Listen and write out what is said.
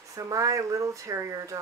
So my little terrier